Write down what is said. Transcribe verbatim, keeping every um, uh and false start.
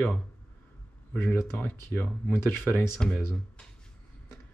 Ó. Hoje em dia estão aqui, ó. Muita diferença mesmo.